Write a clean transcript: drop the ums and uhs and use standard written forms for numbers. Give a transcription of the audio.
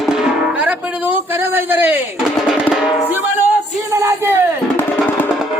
ಕರಪಿಡಿದು ಕರೆದೊಯ್ದರೆ ಶಿವನು ಸೀನನಾಗಿ.